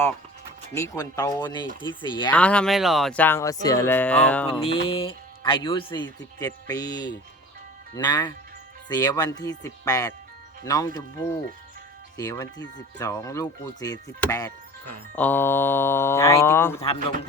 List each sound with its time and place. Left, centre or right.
0.7 s speech: centre
2.3 s speech: centre
4.9 s speech: centre